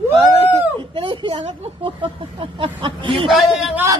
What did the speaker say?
Dali, iangat mo. Di kaya iangat!